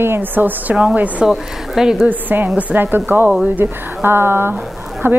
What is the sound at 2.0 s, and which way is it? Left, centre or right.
Speech, right.